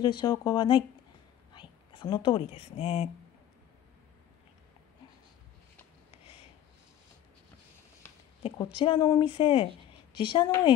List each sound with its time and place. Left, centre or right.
0.0 s speech: centre
8.0 s speech: centre